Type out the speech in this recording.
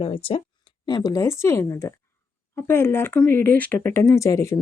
വെച്ച് നെബുലൈസ് ചെയ്യുന്നത്. അപ്പോൾ എല്ലാവർക്കും വീഡിയോ ഇഷ്ടപ്പെട്ടെന്ന് വിചാരിക്കുന്നു.